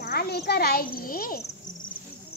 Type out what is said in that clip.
क्या लेकर आएगी ये?